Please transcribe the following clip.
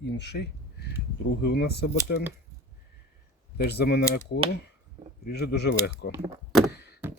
Інший. Другий у нас сабатен. Теж заминає кору, ріже дуже легко.